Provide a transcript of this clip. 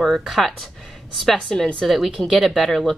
Or cut specimen so that we can get a better look.